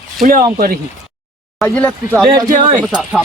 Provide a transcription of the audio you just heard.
ભૂલે આમ કરી. આજે લે તું લે, જે હોય.